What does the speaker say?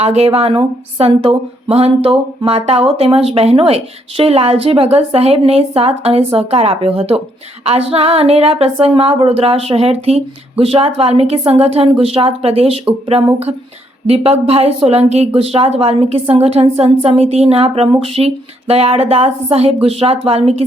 આગેવાનો, સંતો, મહંતો, માતાઓ તેમજ બહેનોએ શ્રી લાલજી ભગત સાહેબને સાથ અને સહકાર આપ્યો હતો. આજના આ અનેરા પ્રસંગમાં વડોદરા શહેરથી ગુજરાત વાલ્મીકી સંગઠન ગુજરાત પ્રદેશ ઉપપ્રમુખ દીપકભાઈ સોલંકી, ગુજરાત વાલ્મીકી સંગઠન સંત સમિતિના પ્રમુખ શ્રી દયાળદાસ સાહેબ, ગુજરાત વાલ્મીકી.